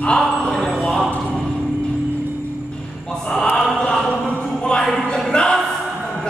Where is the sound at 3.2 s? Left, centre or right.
Centre.